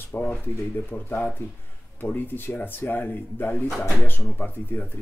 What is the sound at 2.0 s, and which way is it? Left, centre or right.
Speech, left.